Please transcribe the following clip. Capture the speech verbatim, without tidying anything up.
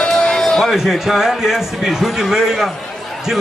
Olha, gente, a L S Biju de Leila. De